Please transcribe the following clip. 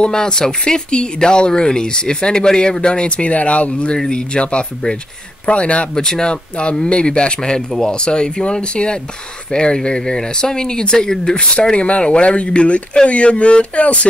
Amount, so $50 roonies. If anybody ever donates me that, I'll literally jump off a bridge. Probably not, but you know, I'll maybe bash my head to the wall. So if you wanted to see that, very, very, very nice. So I mean, you can set your starting amount or whatever. You can be like, oh yeah, man, I'll set